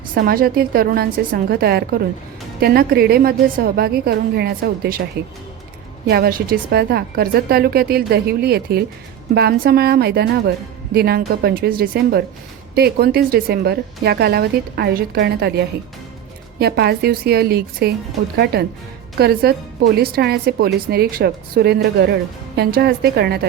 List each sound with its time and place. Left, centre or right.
0.1 s a woman's voice: right
6.1 s a woman's voice: right